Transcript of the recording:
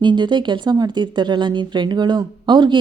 ನಿನ್ನ ಜೊತೆ ಕೆಲಸ ಮಾಡ್ತಿರ್ತಾರಲ್ಲ ನಿನ್ನ ಫ್ರೆಂಡ್ಗಳು, ಅವ್ರಿಗೆ.